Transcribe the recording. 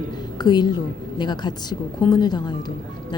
그 일로 내가 갇히고 고문을 당하여도.